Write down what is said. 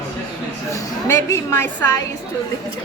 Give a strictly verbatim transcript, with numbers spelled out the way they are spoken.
Maybe my size is too little.